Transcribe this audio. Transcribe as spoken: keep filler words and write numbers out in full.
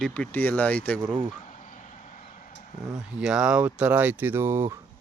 ಪಿಟ್ಟಿ ಎಲ್ಲ ಐತೆ ಗುರು. ಯಾವ ಥರ ಐತಿದು.